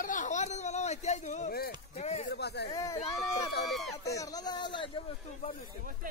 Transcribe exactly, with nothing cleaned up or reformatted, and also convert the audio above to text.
मला माहिती आहे तू. ए, नाही, नाही, आता- आता घरला जायला.